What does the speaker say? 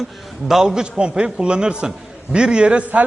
Dalgıç pompayı kullanırsın. Bir yere sel